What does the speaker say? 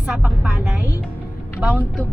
Sapang Palay, bound to